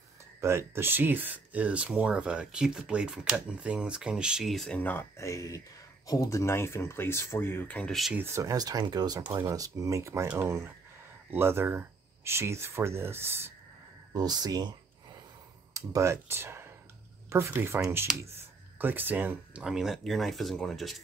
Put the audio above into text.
But the sheath is more of a keep the blade from cutting things kind of sheath and not a hold the knife in place for you kind of sheath. So as time goes, I'm probably going to make my own leather sheath for this. We'll see. But perfectly fine sheath. Clicks in. I mean, that your knife isn't going to just